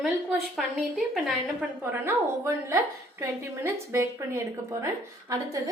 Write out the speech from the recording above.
Milk wash பண்ணிவிட்டு இப்போ நான் என்ன பண்ண போகிறேன்னா ஓவனில் 20 மினிட்ஸ் பேக் பண்ணி எடுக்க போகிறேன். அடுத்தது.